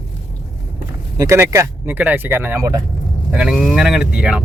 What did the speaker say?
നിക്ക നിക്ക നിക്ക ടാക്സിക്കാരനാ, ഞാൻ പോട്ടെ. അങ്ങനെ ഇങ്ങനെ അങ്ങോട്ട് തീരണം.